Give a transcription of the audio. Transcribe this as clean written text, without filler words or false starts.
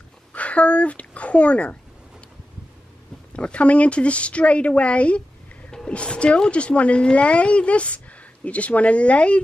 Curved corner. Now we're coming into the straightaway. We still just want to lay this, you just want to lay